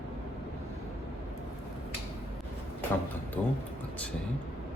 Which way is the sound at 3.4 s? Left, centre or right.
Centre.